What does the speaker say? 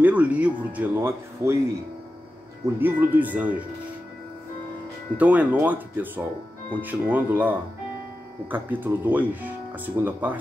Primeiro livro de Enoque foi o Livro dos Anjos. Então Enoque, pessoal, continuando lá o capítulo 2, a segunda parte.